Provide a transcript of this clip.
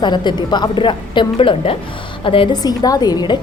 സ്ഥലത്തെത്തിയപ്പോൾ അവിടെ ഒരു ടെമ്പിളുണ്ട്, അതായത് സീതാദേവിയുടെ.